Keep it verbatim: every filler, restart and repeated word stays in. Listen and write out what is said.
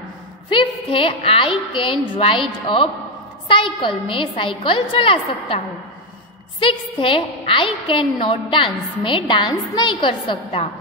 Fifth है I can ride a cycle, मैं cycle चला सकता हूँ। सिक्स्थ है I can not dance, मैं डांस नहीं कर सकता।